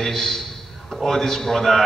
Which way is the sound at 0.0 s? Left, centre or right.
Centre.